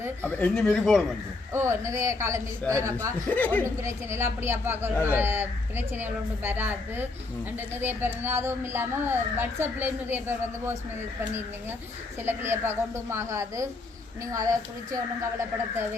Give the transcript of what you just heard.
அப்ப இன்னும் இருக்கணும் வந்து. ஓ, நிறைய காலம் இருப்பாரப்பா, ஒன்றும் பிரச்சனை இல்லை. அப்படி அப்பாவுக்கு ஒரு பிரச்சனைகள் ஒன்றும் வராது. அண்ட் நிறைய பேர் வந்து அதுவும் இல்லாமல் வாட்ஸ்அப்லேயும் நிறைய பேர் வந்து வாய்ஸ் மெசேஜ் பண்ணியிருந்தீங்க. சில கிளியப்பா கொண்டும் ஆகாது, நீங்கள் அதை குறித்து ஒன்றும் கவலைப்பட தேவை.